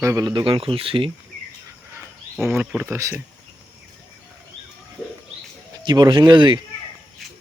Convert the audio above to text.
সকালবেলা দোকান খুলছি, ওমর পড়তাছে। কি পড়ো ইংরেজি?